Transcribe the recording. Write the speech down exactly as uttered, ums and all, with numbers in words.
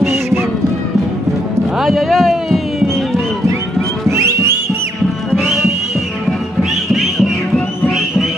Ay, ay, ay.